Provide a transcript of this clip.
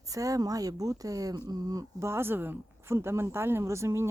Це має бути базовим, фундаментальним розумінням.